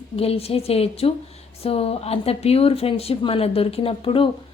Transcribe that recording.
గెలిచే చేయొచ్చు. సో అంత ప్యూర్ ఫ్రెండ్షిప్ మనకు దొరికినప్పుడు.